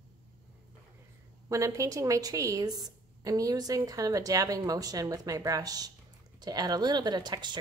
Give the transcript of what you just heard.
When I'm painting my trees, I'm using kind of a dabbing motion with my brush to add a little bit of texture.